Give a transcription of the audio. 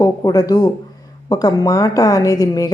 పోకూడదు. ఒక మాట అనేది.